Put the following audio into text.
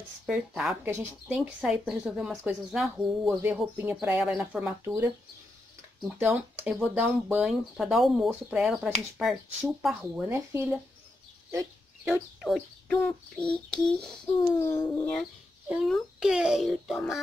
Despertar, porque a gente tem que sair pra resolver umas coisas na rua, ver roupinha pra ela aí na formatura. Então, eu vou dar um banho pra dar almoço pra ela, pra gente partir pra rua, né, filha? Eu tô tão preguicinha, eu não quero tomar.